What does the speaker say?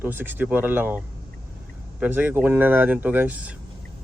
264 lang oh. Pero sige, kukunin na natin to guys.